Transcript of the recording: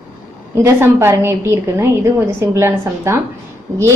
இந்த சம் பாருங்க எப்படி இருக்குன்னு. இது கொஞ்சம் சிம்பிளான சம் தான்.